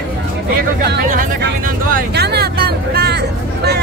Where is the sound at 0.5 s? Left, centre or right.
Right.